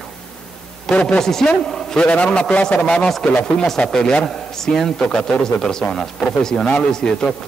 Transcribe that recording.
Por oposición, fui a ganar una plaza, hermanos, que la fuimos a pelear 114 personas, profesionales y de todo.